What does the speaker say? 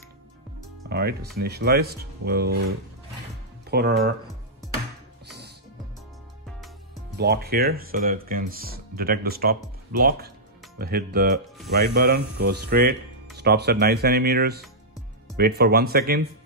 All right, it's initialized. We'll put our block here so that it can detect the stop block. We'll hit the right button, goes straight, stops at 9 centimeters, wait for 1 second.